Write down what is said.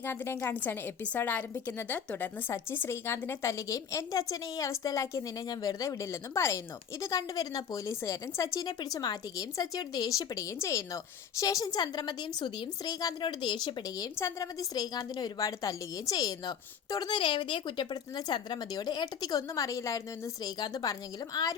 ശ്രീകാന്തിനെയും കാണിച്ചാണ് എപ്പിസോഡ് ആരംഭിക്കുന്നത്. തുടർന്ന് സച്ചി ശ്രീകാന്തിനെ തല്ലുകയും എന്റെ അച്ഛനെ ഈ അവസ്ഥയിലാക്കിയ നിന്നെ ഞാൻ വെറുതെ വിടില്ലെന്നും പറയുന്നു. ഇത് കണ്ടുവരുന്ന പോലീസുകാരൻ സച്ചിനെ പിടിച്ചു മാറ്റുകയും സച്ചിയോട് ദേഷ്യപ്പെടുകയും ചെയ്യുന്നു. ശേഷം ചന്ദ്രമതിയും സുധിയും ശ്രീകാന്തിനോട് ദേഷ്യപ്പെടുകയും ചന്ദ്രമതി ശ്രീകാന്തിനെ ഒരുപാട് തല്ലുകയും ചെയ്യുന്നു. തുടർന്ന് രേവതിയെ കുറ്റപ്പെടുത്തുന്ന ചന്ദ്രമതിയോട് ഏട്ടത്തിക്കൊന്നും അറിയില്ലായിരുന്നു എന്ന് ശ്രീകാന്ത് പറഞ്ഞെങ്കിലും ആരും